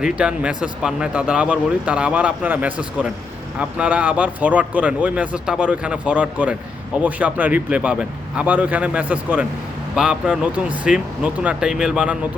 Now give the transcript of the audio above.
Return message পান নাই তাদের আবার বলি, তারা আবার আপনারা মেসেজ করেন, আপনারা আবার ফরওয়ার্ড করেন, ওই মেসেজটা আবার ওইখানে ফরওয়ার্ড করেন, অবশ্যই আপনারা রিপ্লাই পাবেন। আবার ওইখানে মেসেজ করেন, বা আপনারা নতুন সিম, নতুন একটা ইমেল বানান, নতুন।